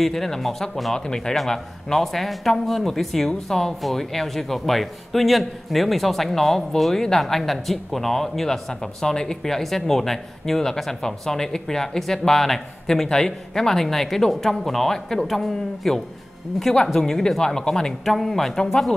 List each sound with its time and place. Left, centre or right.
0.0 s a man's voice: centre
0.9 s a man's voice: centre